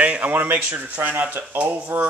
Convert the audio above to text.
I want to make sure to try not to over